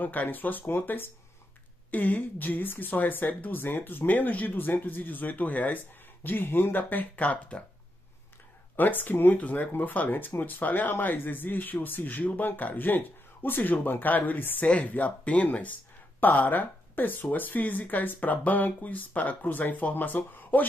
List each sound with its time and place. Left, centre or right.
0.0 s speech: left
8.7 s speech: left